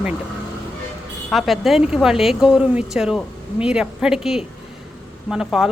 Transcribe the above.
ఆ పెద్ద ఆయనకి వాళ్ళు ఏ గౌరవం ఇచ్చారో మీరు ఎప్పటికీ మన.